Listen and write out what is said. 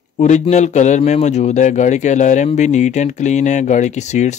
Original colour में मौजूद है। गाड़ी के अलॉय रिम भी neat and clean है। गाड़ी की सीट्स।